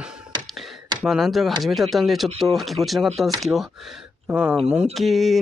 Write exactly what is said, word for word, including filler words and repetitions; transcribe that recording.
まあ、なんとなく初めてだったんで、ちょっとぎこちなかったんですけど、まあ、モンキー。